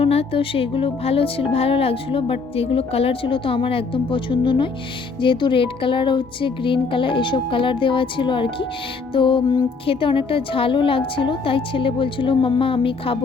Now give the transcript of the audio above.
না, তো সেইগুলো ভালো ছিল, ভালো লাগছিলো। বাট যেগুলো কালার ছিল তো আমার একদম পছন্দ নয়, যেহেতু রেড কালার হচ্ছে গ্রিন কালার এসব কালার দেওয়া ছিল আর কি। তো খেতে অনেকটা ঝালও লাগছিলো, তাই ছেলে বলছিল মাম্মা আমি খাবো।